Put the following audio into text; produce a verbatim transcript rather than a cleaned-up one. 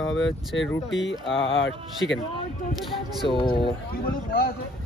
হবে হচ্ছে রুটি আর চিকেন। সো।